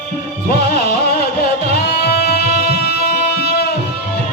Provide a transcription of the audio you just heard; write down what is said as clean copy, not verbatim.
ಸ್ವಾಗತ.